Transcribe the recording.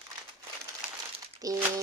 Dia.